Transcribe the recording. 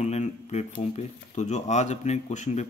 Online platform पे। तो जो आज अपने क्वेश्चन पेपर।